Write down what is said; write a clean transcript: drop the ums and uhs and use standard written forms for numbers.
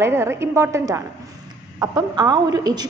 വളരെയേറെ ഇമ്പോർട്ടന്റ് ആണ്. അപ്പം ആ ഒരു